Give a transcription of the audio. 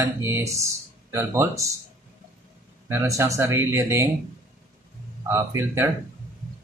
Is 12 volts. Meron siyang sarili ring filter.